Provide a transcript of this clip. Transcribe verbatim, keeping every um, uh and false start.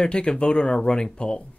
Take a vote on our running poll.